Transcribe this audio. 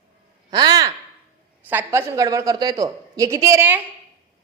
हा, 7 पासून गडबड करतोय तो. हे किती आहे रे?